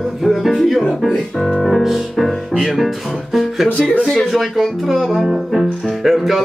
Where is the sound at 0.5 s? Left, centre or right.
Centre.